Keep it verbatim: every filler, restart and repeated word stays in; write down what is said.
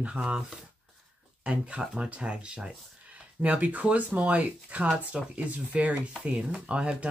Half and cut my tag shape. Now, because my cardstock is very thin, I have done